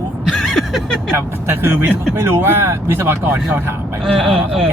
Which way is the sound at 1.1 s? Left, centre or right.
Right.